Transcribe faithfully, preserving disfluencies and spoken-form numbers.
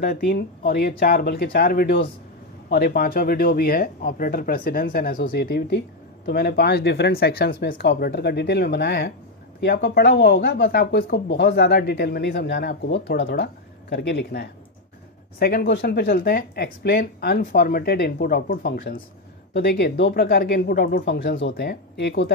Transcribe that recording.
तीन और ये चार, बल्कि चार वीडियोस और ये पांचवा वीडियो भी है operator precedence and associativity. तो मैंने पांच डिफरेंट सेक्शंस में इसका ऑपरेटर का डिटेल में बनाया है। तो ये आपका पढ़ा हुआ होगा, बस आपको इसको बहुत ज़्यादा डिटेल में नहीं समझाना है, आपको बहुत थोड़ा थोड़ा करके लिखना है। सेकंड क्वेश्चन पे चलते हैं, explain unformatted input output functions. तो देखिए दो प्रकार के input output functions होते हैं, एक होता है।